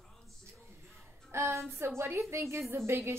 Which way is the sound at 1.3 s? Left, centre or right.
Right.